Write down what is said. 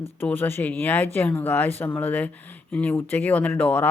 ദിവസം ശനിയാഴ്ചയാണ് ഗായ്സ്. നമ്മളത് ഇനി ഉച്ചയ്ക്ക് വന്നിട്ട് ഡോറ.